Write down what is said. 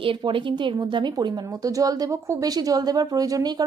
এরপরে কিন্তু এর মধ্যে আমি পরিমাণ মতো জল দেবো। খুব বেশি জল দেওয়ার প্রয়োজন নেই, কারণ